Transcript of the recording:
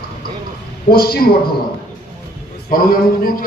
পশ্চিম বর্ধমান। মাননীয় মুখ্যমন্ত্রী।